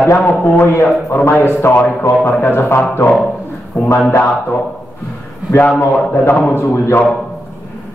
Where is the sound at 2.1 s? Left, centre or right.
Left.